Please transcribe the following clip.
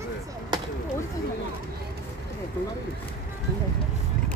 어디까지?